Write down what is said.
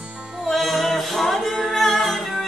Where heather and